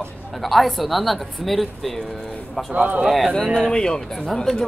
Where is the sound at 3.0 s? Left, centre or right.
Centre.